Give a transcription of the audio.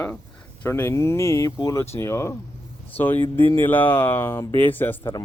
చూడండి ఎన్ని పూలు వచ్చినాయో. సో దీన్ని ఇలా బేస్ వేస్తారు.